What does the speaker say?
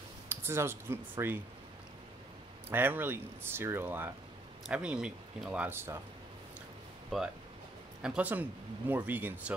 Since I was gluten-free, I haven't really eaten cereal a lot. I haven't even eaten a lot of stuff. And plus I'm more vegan, so.